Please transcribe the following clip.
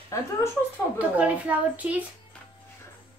Ale to oszustwo było. To cauliflower cheese.